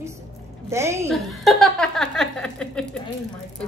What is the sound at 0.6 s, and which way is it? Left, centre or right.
Speech, centre.